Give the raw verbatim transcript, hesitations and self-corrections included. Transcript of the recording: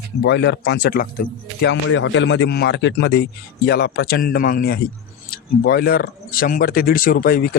Boiler पानसट लागतं. त्यामुळे हॉटेलमध्ये, मार्केटमध्ये याला प्रचंड मागणी आहे. बॉयलर शंभर ते दीडशे रुपये विकला.